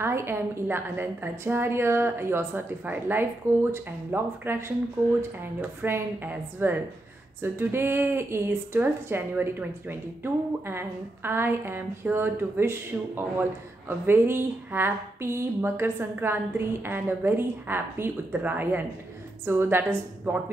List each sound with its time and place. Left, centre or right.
0.0 s a woman's voice: right